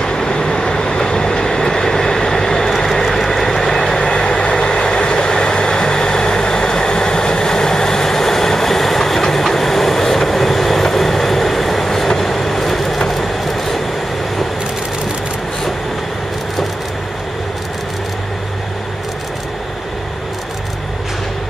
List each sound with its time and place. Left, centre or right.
0.0 s vehicle: centre